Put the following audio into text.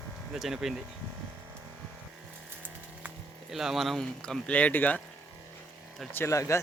ఇలా చనిపోయింది. ఇలా మనం కంప్లీట్గా తడిచేలాగా.